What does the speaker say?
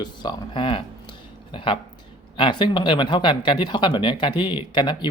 0.25 นะครับ ซึ่งบังเอิญมันเท่ากัน การที่เท่ากันแบบนี้ การที่การนับ